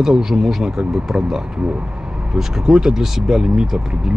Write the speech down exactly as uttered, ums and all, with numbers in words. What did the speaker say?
Это уже можно как бы продать. Вот. То есть какой-то для себя лимит определить.